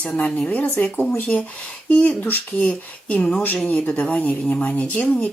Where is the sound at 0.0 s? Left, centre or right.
Left.